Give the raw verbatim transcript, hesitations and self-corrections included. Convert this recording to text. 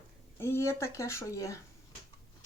І є таке, що є.